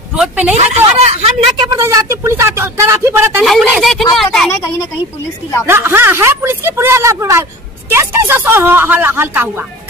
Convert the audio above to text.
Road पे नहीं रहते। हर नाके पर तो जाती पुलिस आती, ट्रैफिक पर हेलमेट देखने आता है। कहीं ना कहीं पुलिस की लापरवाही। हाँ है, पुलिस की पूरी लापरवाही। केस कैसे हल्का हुआ?